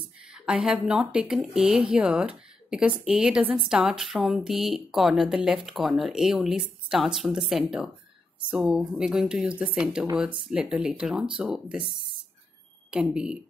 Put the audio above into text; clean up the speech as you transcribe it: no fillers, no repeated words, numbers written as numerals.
I have not taken A here because A doesn't start from the corner, the left corner. A only starts from the center. So we're going to use the Centerwards letter later on. So this can be